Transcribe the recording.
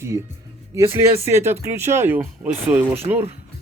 Если я сеть отключаю, ось его шнур.